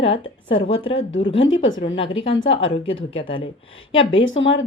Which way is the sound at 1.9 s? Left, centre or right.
Left.